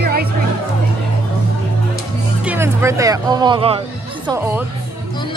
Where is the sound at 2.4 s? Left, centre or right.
Centre.